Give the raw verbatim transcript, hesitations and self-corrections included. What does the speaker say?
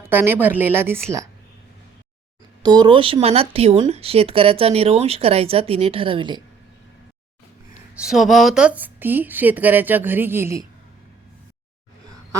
रक्ताने भरलेला दिसला. तो रोष मनात ठेवून शेतकऱ्याचा निर्वंश करायचा तिने ठरविले. स्वभावतःच ती शेतकऱ्याच्या घरी गेली.